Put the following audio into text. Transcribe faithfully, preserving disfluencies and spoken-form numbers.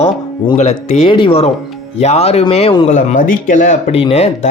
உங்களை தேடி வரும். யாருமே உங்களை மதிக்கலை அப்படின்னு.